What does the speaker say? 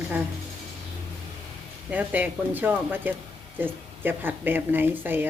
ค่ะ แล้วแต่คนชอบว่าจะผัดแบบไหนใส่